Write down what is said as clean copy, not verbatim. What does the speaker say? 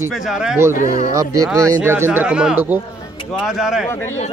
बोल रहे हैं। आप देख रहे हैं राजेंद्र कमांडो को। जो आ जा रहा है।